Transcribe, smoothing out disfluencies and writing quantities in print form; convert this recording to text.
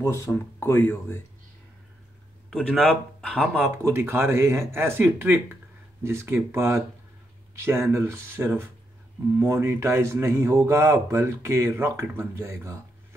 मौसम कोई होवे। तो जनाब, हम आपको दिखा रहे हैं ऐसी ट्रिक जिसके बाद चैनल सिर्फ मोनेटाइज नहीं होगा बल्कि रॉकेट बन जाएगा।